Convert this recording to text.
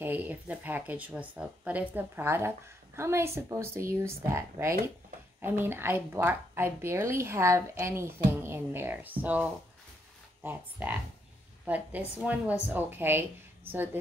If the package was soaked, but if the product, how am I supposed to use that, right? I mean, I barely have anything in there, so that's that. But this one was okay. So this